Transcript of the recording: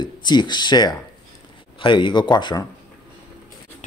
Jigsaw，还有一个挂绳。